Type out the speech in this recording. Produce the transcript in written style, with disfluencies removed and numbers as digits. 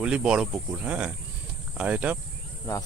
বলি বড় পুকুর। হ্যাঁ, আর এটা রাস্তা।